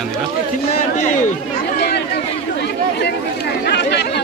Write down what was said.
यहाँनिर।